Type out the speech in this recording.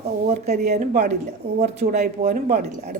Over കരിയാനും പാടില്ല, over ചൂടായി പോകാനും പാടില്ല.